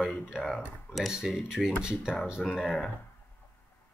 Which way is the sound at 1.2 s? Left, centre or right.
Centre.